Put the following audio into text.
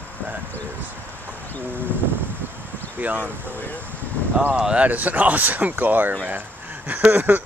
That is cool beyond belief. Oh, that is an awesome car, man.